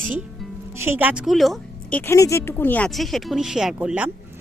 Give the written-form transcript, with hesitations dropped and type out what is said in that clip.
সেই গাছগুলো এখানে যেটুকুনি আছে সেটুকুনি শেয়ার করলাম।